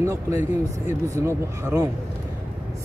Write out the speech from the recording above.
Zino qiladigan bo'lsa, bu zino, bu harom.